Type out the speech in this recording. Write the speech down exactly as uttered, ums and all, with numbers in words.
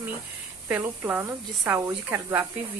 Pelo plano de saúde, que era do Hapvida.